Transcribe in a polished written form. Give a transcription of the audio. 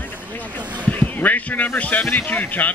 Racer number 72, Tom.